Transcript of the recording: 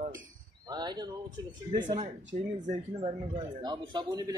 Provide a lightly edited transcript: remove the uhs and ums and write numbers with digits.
Aynen o uçur uçur. Bir de sana şeyini zevkini vermez abi ya. Ya bu sabunu bile.